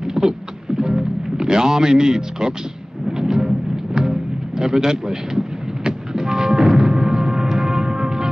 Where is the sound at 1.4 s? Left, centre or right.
Right.